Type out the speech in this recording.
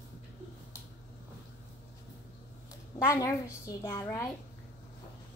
That nervous you, Dad, right?